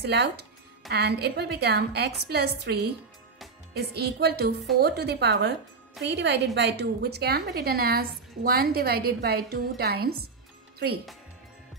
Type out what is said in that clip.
Out, and it will become x plus 3 is equal to 4 to the power 3 divided by 2, which can be written as 1 divided by 2 times 3.